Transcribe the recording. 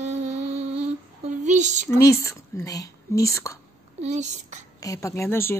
Виско. Ниско. Не, ниско. Ниско. Е, па гледаш.